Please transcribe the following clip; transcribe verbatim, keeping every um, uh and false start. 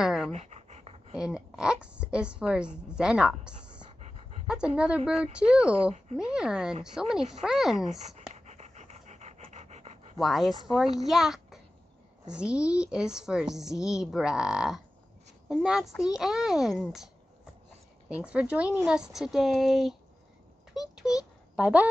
And X is for Xenops. That's another bird too. Man, so many friends. Y is for yak. Z is for zebra. And that's the end. Thanks for joining us today. Tweet, tweet. Bye-bye.